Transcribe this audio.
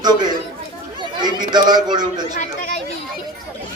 উদ্যোগে এই বিদ্যালয় গড়ে উঠেছিল।